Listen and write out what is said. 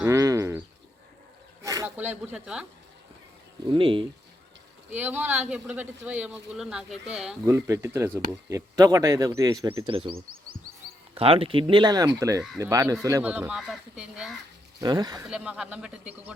అట్లా కుళాయి బుడిచచ్చవా? ఉన్ని. ఏమో నాకు ఎప్పుడు పెట్టించవో ఏమో గుళ్ళు నాకైతే. గుళ్ళు పెట్టించలే సుబ్బు, ఎట్టో ఒకటి ఏదో ఒకటి వేసి పెట్టించలే సుబ్బు. కాబట్టి కిడ్నీలనే నమ్ముతలే, నీ బాగా నేను చూడలేకపోతున్నా. మా పరిస్థితి ఏంది? ఆ? అసలే మాకు అన్నం పెట్టే దిక్కు కూడా.